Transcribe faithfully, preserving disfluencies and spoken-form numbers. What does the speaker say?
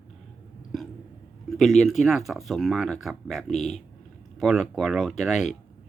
เป็นเหรียญที่น่าสะสมมากนะครับ แบบนี้ เพราะเรากว่าเราจะได้